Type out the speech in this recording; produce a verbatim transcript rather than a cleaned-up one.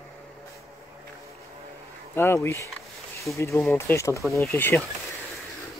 Ah oui, j'ai oublié de vous montrer, j'étais en train de réfléchir.